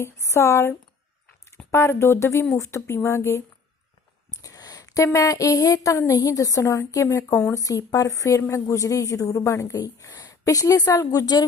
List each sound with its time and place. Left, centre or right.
0.0 s speech: left
1.7 s speech: left
4.3 s a sound: left
5.0 s a woman's voice: left